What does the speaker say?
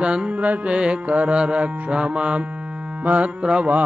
Chandrashekhar रक्ष मां। मत्र।